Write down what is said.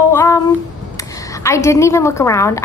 I didn't even look around.